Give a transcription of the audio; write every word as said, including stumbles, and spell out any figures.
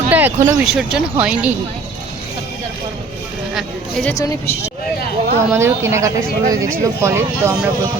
এখনো বিসর্জন হয়নি। হ্যাঁ, এই যে চনি পিসি। তো আমাদেরও কেনাকাটা শুরু হয়ে গেছিলো ফলের। তো আমরা প্রথমে।